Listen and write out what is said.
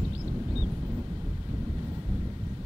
(no speech)